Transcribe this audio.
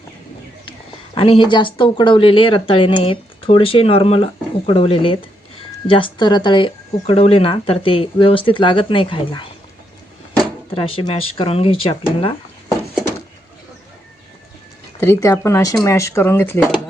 आणि हे जास्त उकडवलेले रताळे नाही आहेत, थोडेसे नॉर्मल उकडवलेले आहेत. जास्त रताळे उकडवले ना तर ते व्यवस्थित लागत नाही खायला. तर असे मॅश करून घ्यायचे आपल्याला. तर इथे आपण असे मॅश करून घेतले बघा.